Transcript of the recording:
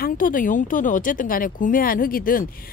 황토든 용토든 어쨌든 간에 구매한 흙이든.